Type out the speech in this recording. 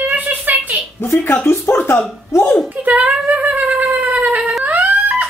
Mufinka, tu jest portal! Wow!